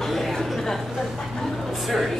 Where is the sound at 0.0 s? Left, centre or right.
Centre.